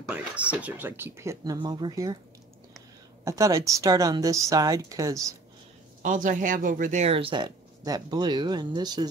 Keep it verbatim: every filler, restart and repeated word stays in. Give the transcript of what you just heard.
My scissors, I keep hitting them over here. I thought I'd start on this side because all I have over there is that, that blue, and this is